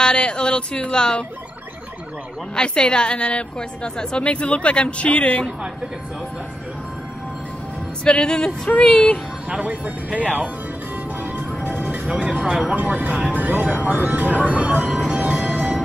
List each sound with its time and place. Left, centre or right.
0.0 s a woman's voice: left
2.5 s a woman's voice: left
8.0 s a woman's voice: left
9.6 s speech: right
11.6 s music: right
12.2 s a sound: right
12.4 s speech: centre
12.7 s speech: right
15.1 s music: right